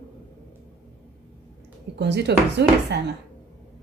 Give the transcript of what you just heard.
Iko nzito vizuri sana.